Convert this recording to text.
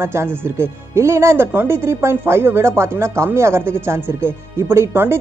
Chances இருக்குது. இல்லைன்னா இந்த 23.5 விட பார்த்தீங்கன்னா கம்மியாகிறதுக்கு சான்ஸ் இருக்குது. இப்படி 23.